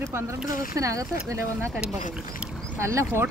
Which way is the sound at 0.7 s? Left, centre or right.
Right.